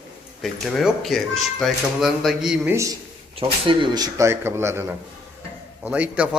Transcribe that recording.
Bekleme yok ki. Işıklı ayakkabılarını da giymiş. Çok seviyor ışıklı ayakkabılarını. Ona ilk defa.